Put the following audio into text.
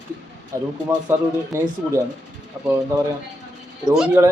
Arunkumar sir ഒരു nurse കൂടിയാണ്. അപ്പോൾ എന്താ പറയുക, രോഗികളെ.